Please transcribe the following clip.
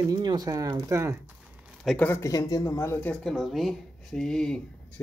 Niño, o sea, ahorita hay cosas que ya entiendo más los días que los vi. Sí.